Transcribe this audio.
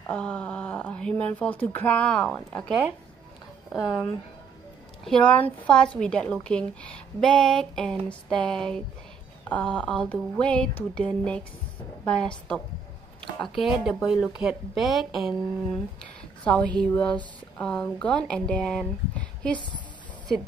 Human fall to ground. Okay, he ran fast without looking back and stayed all the way to the next bus stop. Okay, the boy looked back and saw he was gone, and then he sit.